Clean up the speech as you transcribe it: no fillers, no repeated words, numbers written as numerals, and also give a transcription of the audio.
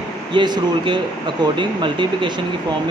ये इस रूल के अकॉर्डिंग मल्टीप्लिकेशन की फॉर्म में।